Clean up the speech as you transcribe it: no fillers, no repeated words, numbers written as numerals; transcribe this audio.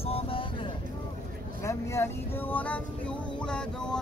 لم يلد ولم يولد.